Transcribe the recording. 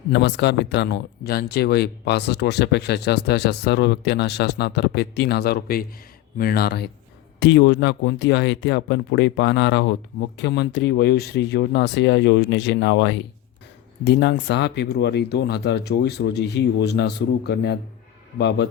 नमस्कार मित्रांनो, ज्यांचे वय 65 वर्षापेक्षा जास्त अशा सर्व व्यक्तींना शासनातर्फे 3000 रुपये मिळणार आहेत. ती योजना कोणती आहे ते आपण पुढे पाहणार आहोत. मुख्यमंत्री वयोश्री योजना असे या योजनेचे नाव आहे. दिनांक 6 फेब्रुवारी 2024 रोजी ही योजना सुरू करण्याबाबत.